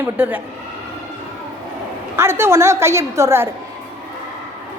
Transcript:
விட்டுடுறேன். அடுத்து ஒன்று கையை தொடுறாரு.